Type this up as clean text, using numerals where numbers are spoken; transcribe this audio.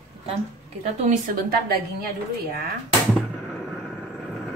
Kita tumis sebentar dagingnya dulu ya.